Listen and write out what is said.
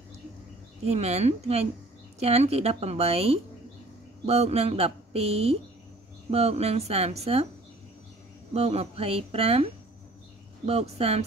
ឃើញមែនថ្ងៃច័ន្ទគឺ18បូកនឹង12បូកនឹង30បូក25បូក